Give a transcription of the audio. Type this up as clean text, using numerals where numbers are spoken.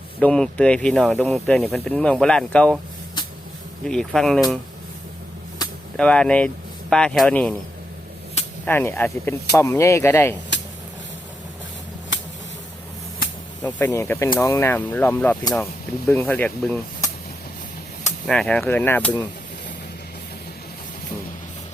ดงเมืองเตยพี่น้องดงเมืองเตยนี่มันเป็นเมืองโบราณเก่า อยู่อีกฝั่งหนึ่ง แต่ว่าในป่าแถวนี้นี่ ทางนี้อาจจะเป็นป้อมใหญ่ก็ได้ ลงไปนี่ก็เป็นหน้องน้ำล้อมรอบพี่น้อง เป็นบึงเขาเรียกบึง หน้าแถวนั้นคือหน้าบึง